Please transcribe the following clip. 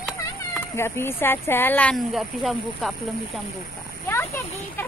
Nggak bisa jalan, nggak bisa buka, belum bisa buka. Ya udah.